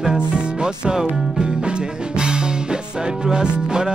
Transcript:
Or so in 10. Yes, I trust what.